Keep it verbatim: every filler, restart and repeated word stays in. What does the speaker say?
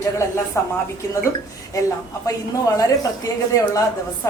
പൂജകളെല്ലാം സമാപിക്കുന്നതും എല്ലാം. അപ്പൊ ഇന്ന് വളരെ പ്രത്യേകതയുള്ള ദിവസമാണ്.